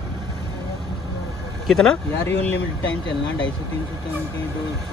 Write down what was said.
कितना? यार ये अनलिमिटेड टाइम चलना, 250-300 चमके दो।